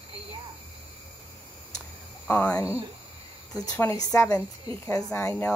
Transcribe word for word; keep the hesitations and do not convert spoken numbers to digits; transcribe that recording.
on the twenty-seventh because I know.